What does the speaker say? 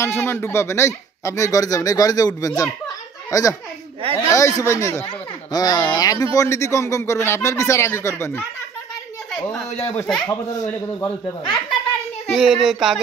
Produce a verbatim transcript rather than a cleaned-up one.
মান সম্মান ডুবাবেন। এই আপনি এই ঘরে যাবেন, এই ঘরে যে উঠবেন, যান। এই যা, এই সুপাই নিয়ে যান। হ্যাঁ, আপনি পণ্ডিতি কম কম করবেন, আপনার বিচার আগে করবেন। ওই জায়গায় বসে থাক, খবরদার হইলে কোনো ঘরে উঠতে পারবে না। এ রে কাকে।